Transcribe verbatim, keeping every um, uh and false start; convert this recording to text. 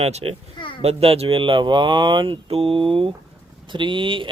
છે બધા જ વેલા. One, two, three.